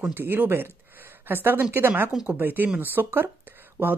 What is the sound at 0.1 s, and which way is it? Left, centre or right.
Speech, right.